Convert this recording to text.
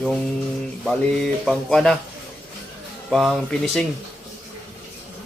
Yung bali pang kuan na, pang finishing.